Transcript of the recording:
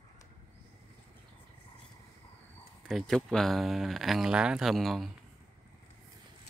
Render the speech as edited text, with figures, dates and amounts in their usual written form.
Cây trúc ăn lá thơm ngon.